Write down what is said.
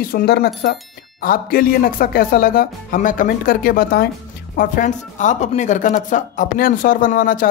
सुंदर नक्शा। आपके लिए नक्शा कैसा लगा हमें कमेंट करके बताएं। और फ्रेंड्स, आप अपने घर का नक्शा अपने अनुसार बनवाना चाहते